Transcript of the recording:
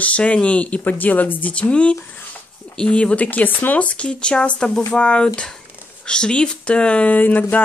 Украшений и поделок с детьми. И вот такие сноски часто бывают. Шрифт иногда.